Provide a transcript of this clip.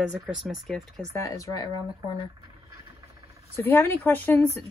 As a Christmas gift, because that is right around the corner. So if you have any questions,